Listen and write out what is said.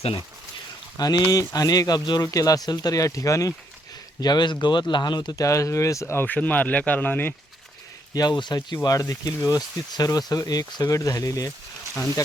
नाही. आणि अनेक ऑब्झर्व केला असेल तर या ठिकाणी ज्यावेळेस गवत लहान होतं त्यावेळेस औषध मारल्या कारणाने या ऊसाची वाढ देखील व्यवस्थित सर्व एक सगट झालेली आहे आणि त्या.